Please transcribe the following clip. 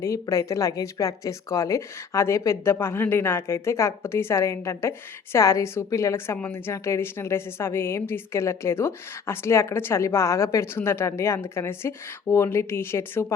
ఇప్పుడైతే luggage pack చేసుకోవాలి. అదే పెద్ద పనండి నాకైతే. కాకపోతే ఈసారి ఏంటంటే శారీసు, పిల్లలకు సంబంధించిన ట్రెడిషనల్ డ్రెసెస్ అవి ఏం తీసుకెళ్ళట్లేదు. అసలే అక్కడ చలి బాగా పెడుతుందటండి. అందుకనేసి only T shirts,